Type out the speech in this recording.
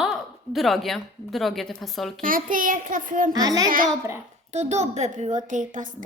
Drogie, drogie te fasolki. A ty jak trafiłem pastę? Ale dobre. To dobre było tej pasty.